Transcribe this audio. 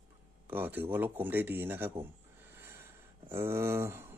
ก็ถือว่าลบคมได้ดีนะครับผม